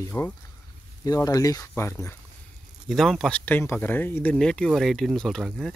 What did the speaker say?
இதோட லீஃப் பாருங்கள். இதான் ஃபஸ்ட் டைம் பார்க்குறேன். இது நேட்டிவ் வெரைட்டின்னு சொல்கிறாங்க.